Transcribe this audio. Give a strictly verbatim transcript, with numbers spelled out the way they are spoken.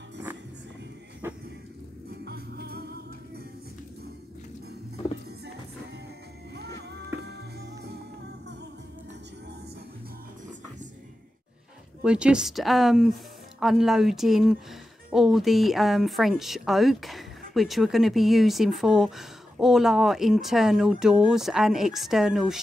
We're just um, unloading all the um, French oak, which we're gonna be using for all our internal doors and external.